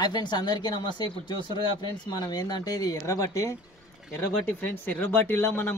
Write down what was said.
Hi friends, అందరికీ నమస్తే. ఇప్పుడు చూస్తురుగా ఫ్రెండ్స్, మనం ఏంటంటే ఇది ఎర్రబట్టి ఫ్రెండ్స్. ఎర్రబట్టిలో మనం